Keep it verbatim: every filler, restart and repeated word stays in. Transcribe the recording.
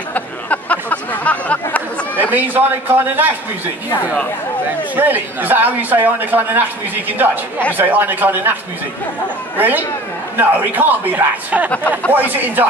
It means Eine kleine Nachtmusik. Really? Is that how you say Eine kleine Nachtmusik in Dutch? You say Eine kleine Nachtmusik. Really? No, it can't be that. What is it in Dutch?